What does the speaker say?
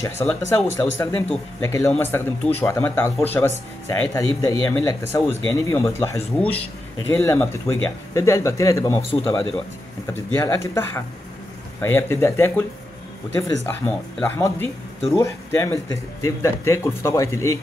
هيحصل لك تسوس لو استخدمته. لكن لو ما استخدمتوش واعتمدت على الفرشة بس، ساعتها يبدا يعمل لك تسوس جانبي وما بتلاحظهوش غير لما بتتوجع. تبدا البكتيريا تبقى مبسوطة بقى دلوقتي، انت بتديها الأكل بتاعها، فهي بتبدا تاكل وتفرز احماض، الأحماض دي تروح تعمل تبدا تاكل في طبقه الايه؟